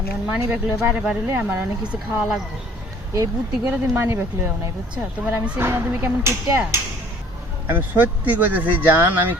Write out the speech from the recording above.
আমি money bag লয়ে বাইরে বাড়িলে আমার অনেক কিছু খাওয়া লাগবে। এই বুদ্ধি করে তুমি মানি ব্যাগ লয়েও নাই, বুঝছো? তোমার আমি চিনি না, তুমি কেমন কিপটা। আমি সত্যি কইতেছি জান, আমি।